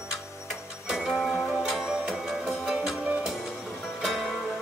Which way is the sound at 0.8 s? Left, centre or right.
Centre.